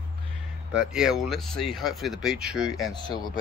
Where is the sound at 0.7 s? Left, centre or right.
Centre.